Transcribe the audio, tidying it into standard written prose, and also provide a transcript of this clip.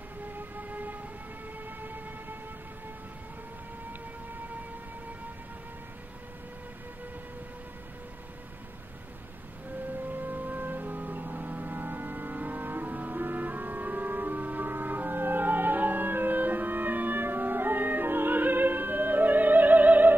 (no speech)